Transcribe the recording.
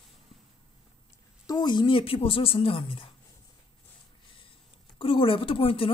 또 임의의 pivot을 선정합니다. 그리고 left point는